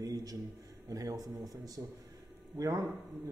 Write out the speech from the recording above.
age and health and other things. So we aren't,